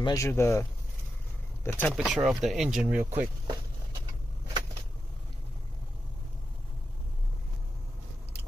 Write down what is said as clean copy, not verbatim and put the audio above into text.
Measure the temperature of the engine real quick.